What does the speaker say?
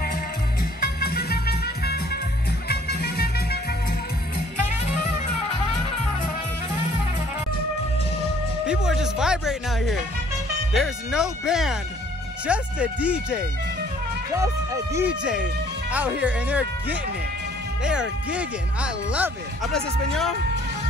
People are just vibrating out here. There's no band, just a DJ. Just a DJ out here, and they're getting it. They are gigging. I love it. ¿Hablas español?